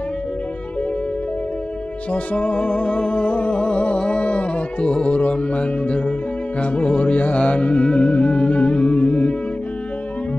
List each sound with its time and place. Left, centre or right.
2.1 s music: left